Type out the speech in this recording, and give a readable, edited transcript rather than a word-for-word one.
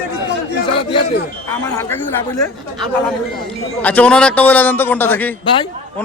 ইনশাআল্লাহ দিয়েছে। আমার হালকা কিছু লাভ হইলে। আচ্ছা, ওনার একটা বলে দেন তো কোনটা দেখি। ভাই।